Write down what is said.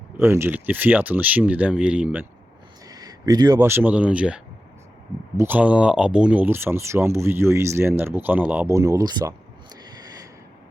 Öncelikle fiyatını şimdiden vereyim ben. Videoya başlamadan önce bu kanala abone olursanız, şu an bu videoyu izleyenler bu kanala abone olursa